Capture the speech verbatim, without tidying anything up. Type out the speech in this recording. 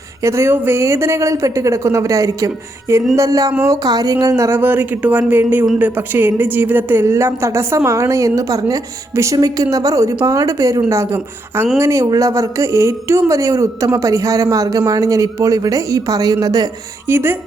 എത്രയോ വേദനകളിൽ പെട്ട് കിടക്കുന്നവരായിരിക്കും. എന്തെല്ലാമോ കാര്യങ്ങൾ നിറവേറി കിട്ടുവാൻ വേണ്ടിയുണ്ട്, പക്ഷേ എന്റെ ജീവിതത്തിലെല്ലാം തടസ്സമാണ് എന്ന് പറഞ്ഞ് വിഷമിക്കുന്നവർ ഒരുപാട് പേരുണ്ടാകും. അങ്ങനെയുള്ളവർക്ക് ഏറ്റവും വലിയ ഒരു ഉത്തമ പരിഹാര മാർഗമാണ് ഞാൻ ഇപ്പോൾ ഇവിടെ ഈ പറയുന്നത്. ഇത്.